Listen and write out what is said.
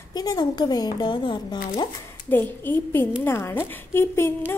പിന്നെ നമുക്ക് വേണ്ടതെന്ന് പറഞ്ഞാൽ ദേ ഈ പിന്നാണ്. ഈ പിന്ന്.